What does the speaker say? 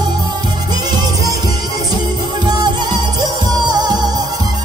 이제 그대 슬픔을 말해주어.